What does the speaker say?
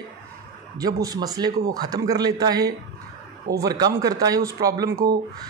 जब उस मसले को वो ख़त्म कर लेता है, ओवरकम करता है उस प्रॉब्लम को।